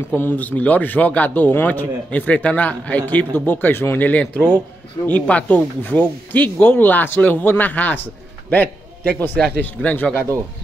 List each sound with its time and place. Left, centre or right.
0.1 s a man's voice: left